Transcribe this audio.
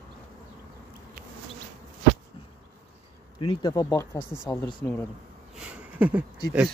Dün ilk defa Buckfast'ın saldırısına uğradım. Ciddi.